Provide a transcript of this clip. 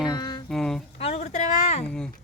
ம். அவனுக்கு கொடுத்துறவா? ம்.